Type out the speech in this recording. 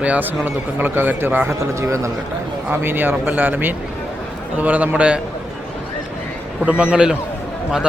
പ്രയാസങ്ങളും ദുഃഖങ്ങളൊക്കെ അകറ്റി റാഹത്തുള്ള ജീവിതം നൽകട്ടെ. ആമീൻ യാ റബ്ബൽ ആലമീൻ. അതുപോലെ നമ്മുടെ കുടുംബങ്ങളിലും.